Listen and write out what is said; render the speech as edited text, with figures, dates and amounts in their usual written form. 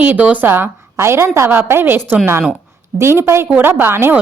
ఈ దోశ ఐరన్ తవాపై వేస్తున్నాను. దీనిపై కూడా బాగానే.